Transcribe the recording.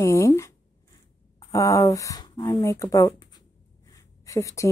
Of, I make about 15.